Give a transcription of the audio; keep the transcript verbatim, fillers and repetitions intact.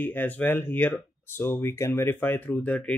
As well here, so we can verify through the